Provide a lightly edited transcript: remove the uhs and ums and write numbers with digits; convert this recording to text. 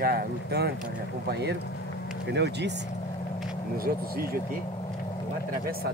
Já lutando, já companheiro. Como eu disse nos outros vídeos aqui, o atravessador.